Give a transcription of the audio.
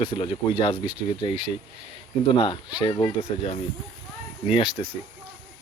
যে কই যাস বৃষ্টির ভিতরে এই সেই, কিন্তু না, সে বলতেছে যে আমি নিয়ে আসতেছি।